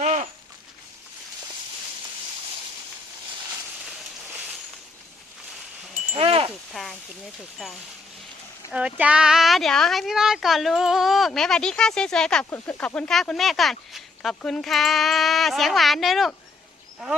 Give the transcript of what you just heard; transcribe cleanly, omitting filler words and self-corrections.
กินไม่ถูกทางกินไม่ถูกทาง เออจ้า เดี๋ยวให้พี่วาดก่อนลูกไหนสวัสดีค่ะสวยๆขอบคุณค่ะคุณแม่ก่อน ขอบคุณค่ะ เสียงหวานด้วยลูก